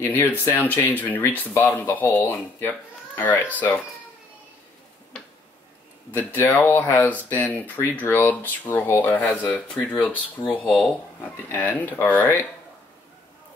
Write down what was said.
You can hear the sound change when you reach the bottom of the hole, and yep. Alright, so the dowel has been pre-drilled screw hole, it has a pre-drilled screw hole at the end, alright.